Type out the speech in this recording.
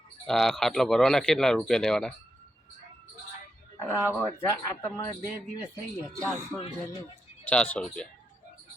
આ ખાટલો ભરવાના કેટલા રૂપિયા લેવાના? હવે આવો આ તમારે 2 દિવસ થઈ ગયા, 400 રૂપિયા લેવું. 400 રૂપિયા.